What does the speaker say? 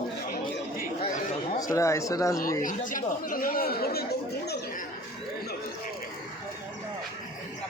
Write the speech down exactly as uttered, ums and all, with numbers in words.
সরে আয়, সরে আসবি।